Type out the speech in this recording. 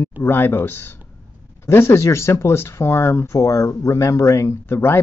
Ribose. This is your simplest form for remembering the